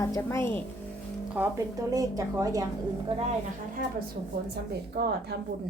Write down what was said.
อาจจะไม่ ขอเป็นตัวเลขจะขออย่างอื่นก็ได้นะคะ ถ้าประสบผลสำเร็จก็ทำบุญ